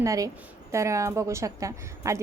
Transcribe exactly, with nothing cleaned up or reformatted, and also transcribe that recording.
आहे. तर बघू शकता आधी.